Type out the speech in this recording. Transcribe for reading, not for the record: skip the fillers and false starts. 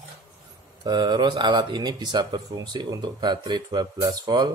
Terus alat ini bisa berfungsi untuk baterai 12 volt.